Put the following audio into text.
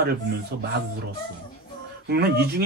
보면서 막 울었어. 그러면 이 중에.